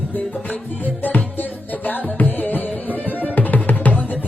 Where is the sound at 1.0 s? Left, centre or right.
Left.